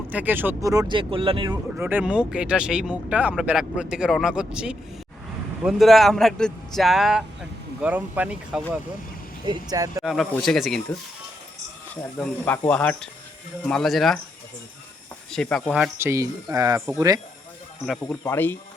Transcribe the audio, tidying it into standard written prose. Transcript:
থেকে সোদপুর রোড যে কল্যাণী রোডের মুখ, এটা সেই মুখটা। আমরা ব্যারাকপুরের দিকে রওনা করছি। বন্ধুরা, আমরা একটু চা গরম পানি খাবো এখন। এই চা আমরা পৌঁছে গেছি কিন্তু একদম পাকুয়াহাট, মালদা জেলা, সেই পাকুয়াহাট, সেই পুকুরে। আমরা পুকুর পাড়েই।